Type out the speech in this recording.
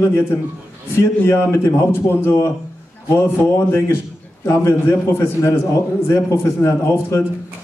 Jetzt im vierten Jahr mit dem Hauptsponsor Rolf Horn, denke ich, haben wir einen sehr professionellen Auftritt.